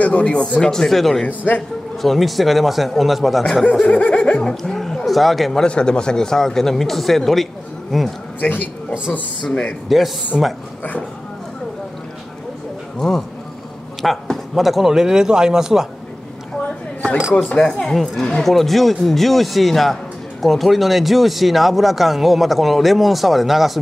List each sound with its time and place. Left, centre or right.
0.0 s speech: left
0.6 s speech: centre
1.2 s a man's voice: left
2.0 s speech: centre
3.8 s speech: left
4.4 s speech: centre
5.7 s speech: centre
8.4 s a man's voice: left
9.4 s speech: centre
9.8 s a man's voice: centre
14.0 s a sound: centre
14.5 s a man's voice: centre
17.6 s speech: centre